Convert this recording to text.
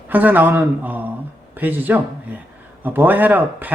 항상 나오는 페이지죠. 예. A boy had a